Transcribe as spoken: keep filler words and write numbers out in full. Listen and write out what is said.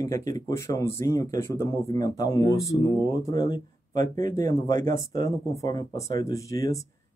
Que é aquele colchãozinho que ajuda a movimentar um osso no Uhum. outro, ele vai perdendo, vai gastando conforme o passar dos dias.